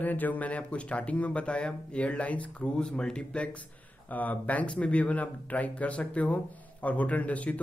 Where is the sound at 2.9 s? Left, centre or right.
Centre.